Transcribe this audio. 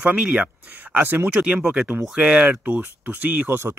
Familia. Hace mucho tiempo que tu mujer, tus hijos o tu